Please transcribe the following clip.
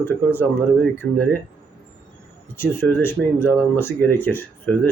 Protokol zamları ve hükümleri için sözleşme imzalanması gerekir.